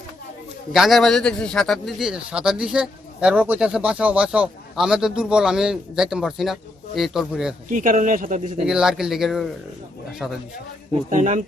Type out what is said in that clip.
গাঙ্গের মাঝে দেখছি সাঁতার দিছে, এরপর কইতাছে বাঁচাও বাঁচাও, আমি তো দুর্বল, আমি যাইতে পারছি না, এই তল ফুরে আছে। কি কারণে সাঁতার দিছে? এই লারকেল লেগে সাঁতার দিছে। তার নাম?